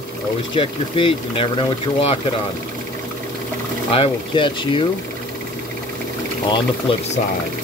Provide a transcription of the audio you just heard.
Always check your feet. You never know what you're walking on. I will catch you on the flip side.